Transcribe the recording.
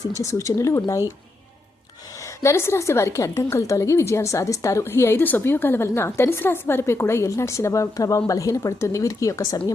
సూచనలు ఉన్నాయి. ధనుసు రాశి వారికి అడ్డంకులు తొలగి విజయాలు సాధిస్తారు. ఈ 5 శుభయోగాల వలన ధనుసు రాశి వారిపై కూడా ఏలినాటి శని ప్రభావం బలహీనపడుతుంది. వీరికి యొక్క సమయం.